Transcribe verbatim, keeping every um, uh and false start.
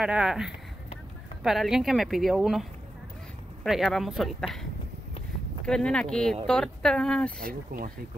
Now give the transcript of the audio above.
Para, para alguien que me pidió uno. Pero ya vamos ahorita. Que venden aquí tortas. Algo como así.